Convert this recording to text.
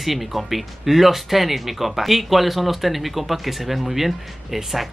Sí, mi compi, los tenis, mi compa. ¿Y cuáles son los tenis, mi compa, que se ven muy bien? Exacto.